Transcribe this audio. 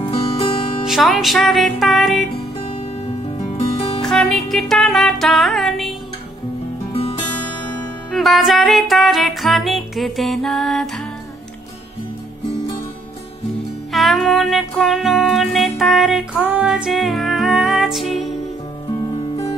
সংসারে তার খানিক টানা টানি, বাজারে তার খানিক দেনা ধার। এমন কোন নেতার খোঁজে আছি।